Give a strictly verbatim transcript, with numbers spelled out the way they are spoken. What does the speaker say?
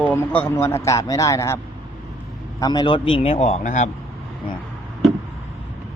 มันก็คำนวณอากาศไม่ได้นะครับ ทำให้รถวิ่งไม่ออกนะครับเนี่ย